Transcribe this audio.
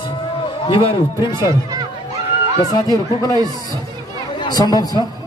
युवाहरू, प्रेम सर र साथीहरू को कोलाई सम्भव छ?